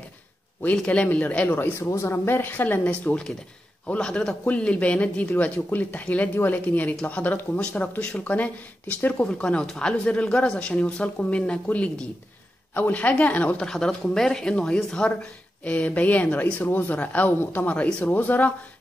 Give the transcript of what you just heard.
وإيه الكلام اللي قاله رئيس الوزراء امبارح خلى الناس تقول كده؟ هقول لحضرتك كل البيانات دي دلوقتي وكل التحليلات دي، ولكن يا ريت لو حضراتكم ما اشتركتوش في القناة تشتركوا في القناة وتفعلوا زر الجرس عشان يوصلكم منا كل جديد. أول حاجة أنا قلت لحضراتكم امبارح انه هيظهر بيان رئيس الوزراء أو مؤتمر رئيس الوزراء.